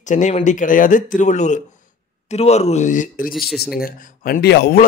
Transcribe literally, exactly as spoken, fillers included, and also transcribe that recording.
சென்னை வண்டி கிடையாது, திருவள்ளூர் திருவாரூர் ரிஜிஸ்ட்ரேஷனுங்க. வண்டி அவ்வளோ.